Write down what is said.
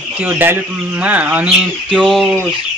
त्यो डाइल्युटमा अनि त्यो।